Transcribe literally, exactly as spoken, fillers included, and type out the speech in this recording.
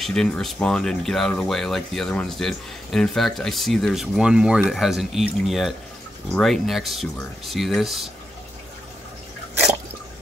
She didn't respond and get out of the way like the other ones did. And in fact, I see there's one more that hasn't eaten yet right next to her. See this?